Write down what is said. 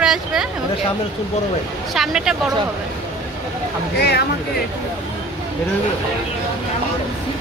আসবে। এটা সামনের চুল বড় ভাই, সামনেটা বড় হবে। এটা।